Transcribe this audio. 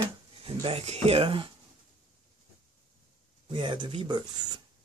And back here, we have the V-berth.